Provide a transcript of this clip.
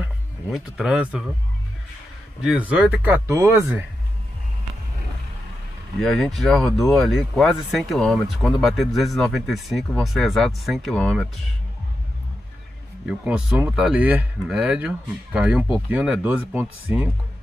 Muito trânsito, viu? 18:14. E a gente já rodou ali quase 100 km. Quando bater 295 vão ser exatos 100 km. E o consumo tá ali, médio, caiu um pouquinho, né? 12,5.